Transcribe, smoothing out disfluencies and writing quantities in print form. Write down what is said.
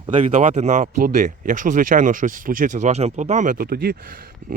Буде віддавати на плоди. Якщо, звичайно, щось случиться з вашими плодами, то тоді.